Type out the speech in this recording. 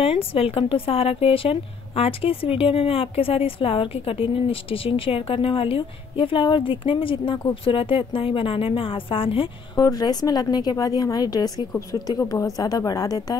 Friends, welcome to Sahara creation. आज के इस वीडियो में मैं आपके साथ इस फ्लावर की cutting and stitching share करने वाली हूँ। ये फ्लावर दिखने में जितना खूबसूरत है उतना ही बनाने में आसान है और ड्रेस में लगने के बाद ये हमारी ड्रेस की खूबसूरती को बहुत ज़्यादा बढ़ा देता है।